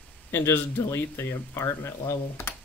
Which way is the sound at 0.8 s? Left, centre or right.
Left.